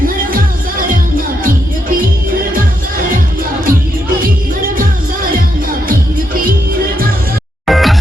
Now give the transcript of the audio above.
મારા બાબા રામા પીર પીર, બાબા રામા પીર પીર, મારા બાબા રામા પીર પીર.